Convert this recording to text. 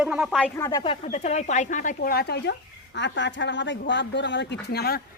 দেখুন আমার পায়খানা দেখো, এখন দেখছো ওই পায়খানাটাই পড়া আছে ওই যে। আর তাছাড়া আমাদের ঘর দোর আমাদের কিচ্ছু নেই। আমরা।